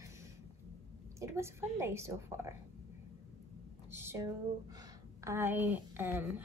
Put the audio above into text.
It was a fun day so far. So I am